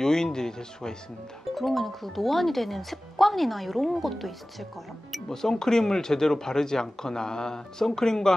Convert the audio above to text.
요인들이 될 수가 있습니다. 그러면 그 노안이 되는 습관이나 이런 것도 있을까요? 뭐 선크림을 제대로 바르지 않거나 선크림과